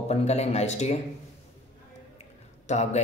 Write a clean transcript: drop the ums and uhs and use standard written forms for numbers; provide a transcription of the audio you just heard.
Open कर लेंगे guys, ठीक है। तो आप।